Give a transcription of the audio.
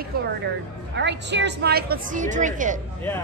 Ordered. All right, cheers, Mike. Let's see you drink it. Yeah.